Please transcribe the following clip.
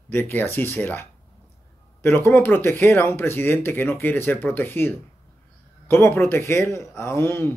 de que así será. Pero ¿cómo proteger a un presidente que no quiere ser protegido? ¿Cómo proteger a un